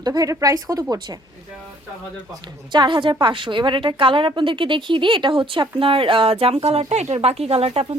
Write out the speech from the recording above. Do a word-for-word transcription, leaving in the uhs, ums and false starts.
তো ভাই, এটার প্রাইস কত পড়ছে? এটা চার হাজার পাঁচশো। চার হাজার পাঁচশো। এবার এটা কালার আপনাদেরকে দেখিয়ে দিই। এটা হচ্ছে আপনার জাম কালারটা, এটার বাকি কালারটা আপনাদের।